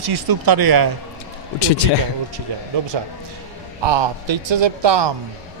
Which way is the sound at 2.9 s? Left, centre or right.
Right.